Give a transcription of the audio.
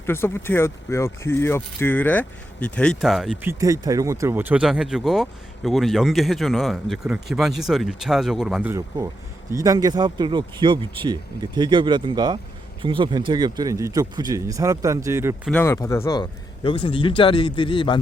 소프트웨어 기업들의 이 데이터, 이 빅데이터 이런 것들을 뭐 저장해주고 요거는 연계해주는 이제 그런 기반 시설이 1차적으로 만들어졌고, 2단계 사업들로 기업 유치, 이게 대기업이라든가 중소벤처기업들이 이제 이쪽 부지, 이 산업단지를 분양을 받아서 여기서 이제 일자리들이.